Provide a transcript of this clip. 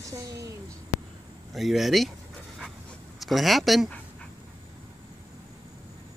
Change. Are you ready? It's going to happen.